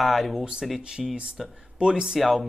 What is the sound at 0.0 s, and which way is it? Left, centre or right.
Speech, centre.